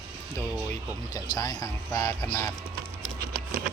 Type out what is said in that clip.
โดยผมจะใช้หางปลาขนาด